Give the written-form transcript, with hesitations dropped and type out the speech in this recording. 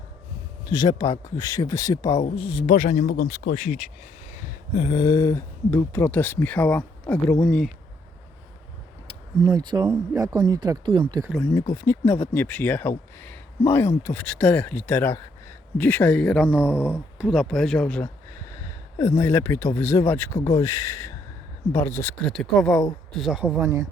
Rzepak już się wysypał, zboża nie mogą skosić. Był protest Michała Agrounii. No i co? Jak oni traktują tych rolników? Nikt nawet nie przyjechał. Mają to w czterech literach. Dzisiaj rano Puda powiedział, że najlepiej to wyzywać kogoś. Bardzo skrytykował to zachowanie.